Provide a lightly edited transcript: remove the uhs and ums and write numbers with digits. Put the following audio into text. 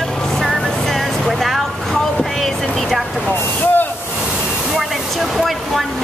Services without co-pays and deductibles. More than 2.1